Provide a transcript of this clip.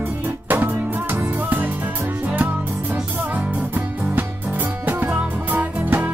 Ой, насколько же он смешон. Кругом.